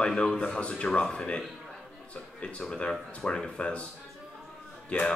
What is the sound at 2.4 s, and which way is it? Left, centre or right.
Speech, left.